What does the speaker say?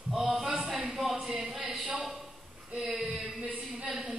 Og første præmien går til Andreas Sjov med sin model, der hedder.